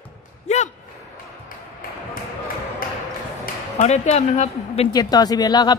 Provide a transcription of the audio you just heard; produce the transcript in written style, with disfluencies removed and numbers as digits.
เยี่ยม เขาได้แต้มนะครับเป็น7-11แล้วครับ